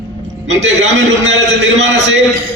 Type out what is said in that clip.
मग ते ग्रामीण रुग्णालयाचं निर्माण असेल.